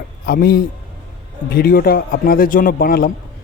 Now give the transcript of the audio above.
আমি ভিডিওটা আপনাদের জন্য বানালাম।